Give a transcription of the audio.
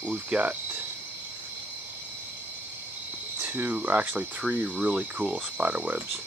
We've got two, actually three really cool spider webs.